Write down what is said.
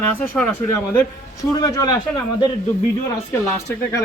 আছে, সরাসরি আমাদের শোরুমে চলে আসেন। আমাদের ভিডিওর আজকে লাস্ট একটা।